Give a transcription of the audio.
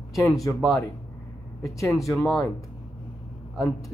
Change your body, it changes your mind and.